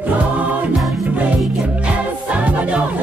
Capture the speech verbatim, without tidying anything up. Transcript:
Ronald Reagan, El Salvador.